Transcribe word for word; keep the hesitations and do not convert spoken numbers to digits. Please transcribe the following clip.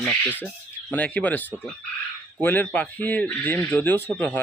আসতেছে, মানে একেবারে ছোট। কোয়েলের পাখির ডিম যদিও ছোট হয়।